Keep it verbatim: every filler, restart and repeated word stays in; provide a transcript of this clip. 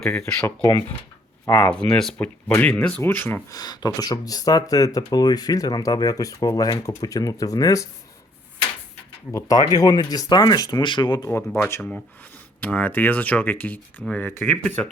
Що комп. А, вниз. Блін, незручно. Тобто, щоб дістати тепловий фільтр, нам треба якось такого легенько потягнути вниз. Бо так його не дістанеш, тому що от, от бачимо. Ти язичок, який кріпиться.